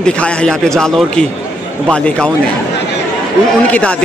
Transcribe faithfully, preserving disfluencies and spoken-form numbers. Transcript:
दिखाया है यहाँ पे जालौर की बालिकाओं ने, उन, उनकी दाद।